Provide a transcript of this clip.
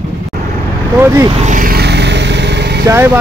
तो जी चाय।